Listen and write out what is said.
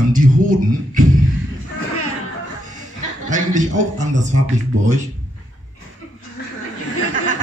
Die Hoden eigentlich auch anders farblich wie bei euch?